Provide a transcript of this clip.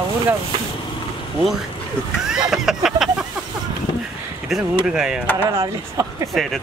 ஊறுகாய். ஓ, இதில் ஊறுகாயா? பரவாயில்ல, அதுலேயே. சரி.